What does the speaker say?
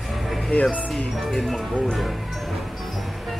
The KFC in Mongolia.